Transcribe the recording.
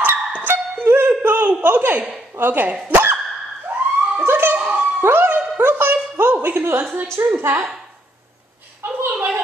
No, okay, okay. It's okay. We're all right. We're alive. Oh, we can move on to the next room, Kat. I'm holding my